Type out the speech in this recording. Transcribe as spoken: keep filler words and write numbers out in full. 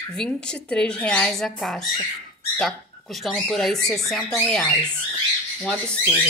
vinte e três reais a caixa. Tá custando por aí sessenta reais. Um absurdo.